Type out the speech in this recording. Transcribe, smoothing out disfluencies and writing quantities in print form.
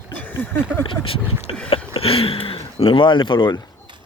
Нормальний пароль.